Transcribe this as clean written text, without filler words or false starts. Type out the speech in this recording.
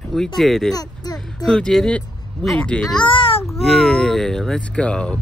We did it. Who did it? We did it. Yeah, let's go.